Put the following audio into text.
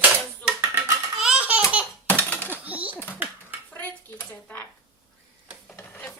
Do zupki. Frytki chcę, tak. Te.